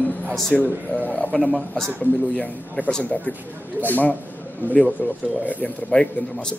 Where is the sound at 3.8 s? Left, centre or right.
Left.